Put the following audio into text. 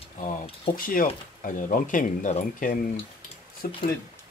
폭시역 아니요, 런캠입니다. 런캠 split.